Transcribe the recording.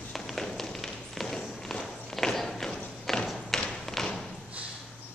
Except.